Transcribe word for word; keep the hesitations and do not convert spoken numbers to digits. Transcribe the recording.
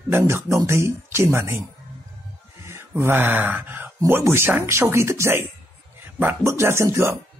Đang được nom thấy trên màn hình. Và mỗi buổi sáng sau khi thức dậy, bạn bước ra sân thượng.